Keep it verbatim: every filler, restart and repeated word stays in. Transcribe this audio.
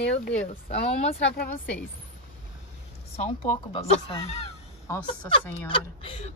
Meu Deus, vamos mostrar pra vocês. Só um pouco bagunçado. Nossa Senhora.